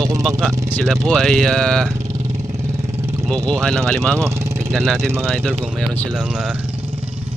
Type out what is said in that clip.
Kong bangka. Sila po ay kumukuha ng alimango. Tignan natin, mga idol, kung mayroon silang.